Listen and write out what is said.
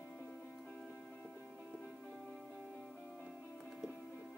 (no speech)